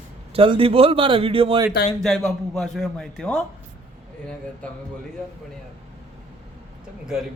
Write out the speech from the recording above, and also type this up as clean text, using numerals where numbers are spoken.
જલ્દી બોલ, મારા વિડીયોમાં એ ટાઈમ જાય બાપુ પાછો એમ માહિતી હો. એના કરતા તમે બોલી જાઓ ને પણ યાર, તમે ગરીબ.